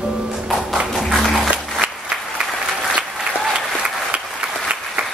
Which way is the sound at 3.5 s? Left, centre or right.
Right.